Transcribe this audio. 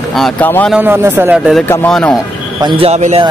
കമാനോ എന്ന് പറഞ്ഞ സ്ഥലമാട്ടോ ഇത്. കമാനോ പഞ്ചാബിലെ.